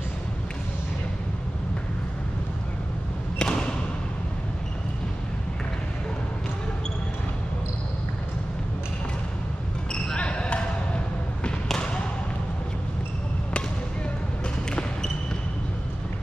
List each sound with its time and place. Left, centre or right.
3.3 s thump: centre
9.9 s basketball bounce: left
14.7 s basketball bounce: centre